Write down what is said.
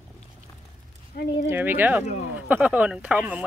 There we go. នឹងធំ។